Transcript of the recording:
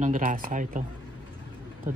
Ng grasa ito. Ito.